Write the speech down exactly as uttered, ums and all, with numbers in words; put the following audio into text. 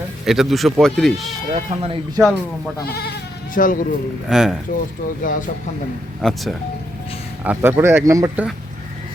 এটা দুশো পঁয়ত্রিশ। এটা খানদানি, বিশাল লম্বা টানা, বিশাল গরু হবে। হ্যাঁ। চোষ টোস যা সব খানদানি। আচ্ছা, আর তারপরে এক নাম্বারটা?